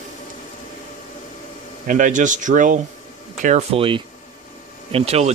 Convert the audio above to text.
And I just drill carefully until the